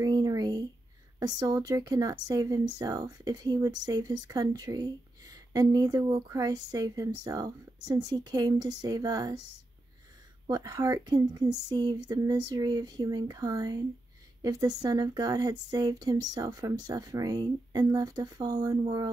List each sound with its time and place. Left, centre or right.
0.0 s a sound: centre
1.2 s speech: centre
10.4 s speech: centre